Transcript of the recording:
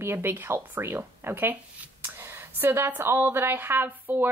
Be a big help for you, okay? So that's all that I have for